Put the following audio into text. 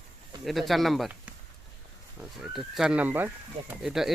এটা 4 নাম্বার। আচ্ছা, এটা 4 নাম্বার। এটা।